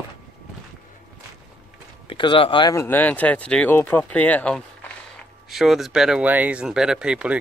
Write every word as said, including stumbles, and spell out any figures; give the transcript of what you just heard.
Because I, I haven't learned how to do it all properly yet. I'm sure there's better ways and better people who